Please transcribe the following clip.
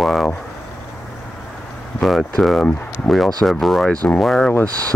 While. But we also have Verizon Wireless.